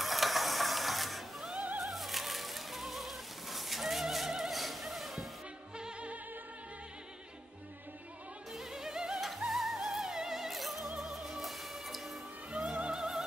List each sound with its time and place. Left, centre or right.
0.0 s ratchet: centre
1.8 s music: centre
5.8 s music: right
8.5 s opera: centre
9.3 s music: centre
12.4 s music: centre